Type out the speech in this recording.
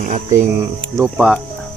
Ating lupa.